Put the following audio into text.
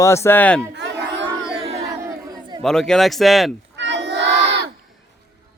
আছেন? ভালো কে রাখছেন?